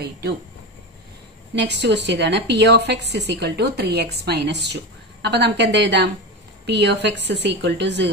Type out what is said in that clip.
By 2. Next question ഇതാണ്, P of x is equal to 3x minus 2. അപ്പൊ നമുക്ക് എന്ത് എഴുതാം? P of x is equal to 0.